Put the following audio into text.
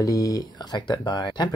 Affected by temperature.